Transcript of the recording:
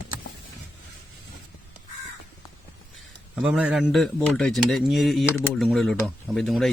അപ്പോൾ നമ്മൾ 2 ബോൾട്ട് വെച്ചിട്ടുണ്ട്. ഇനി ഈ ഒരു ബോൾട്ടും കൂടെ ഉള്ളൂ കേട്ടോ. അപ്പോൾ ഇതും കൂടെ.